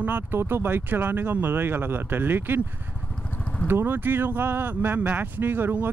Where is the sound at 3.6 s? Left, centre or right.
Right.